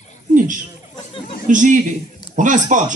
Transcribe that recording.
Niš. Živi. Ona je spač.